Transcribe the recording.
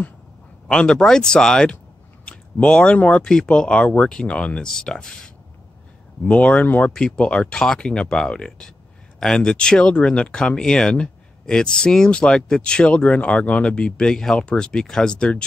On the bright side, more and more people are working on this stuff. More and more people are talking about it. And the children that come in, it seems like the children are going to be big helpers because they're